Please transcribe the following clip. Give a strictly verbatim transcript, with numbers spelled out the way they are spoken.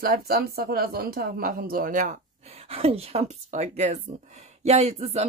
Live Samstag oder Sonntag machen sollen. Ja, ich hab's vergessen. Ja, jetzt ist am